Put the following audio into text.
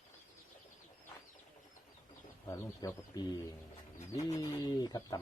ว่าลุงเขียวกับปีงดีครับตำ